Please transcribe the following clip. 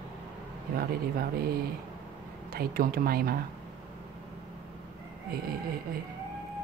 Đi vào đi, đi vào đi. Thầy chuông cho mày mà. Ê, ê, ê, ê.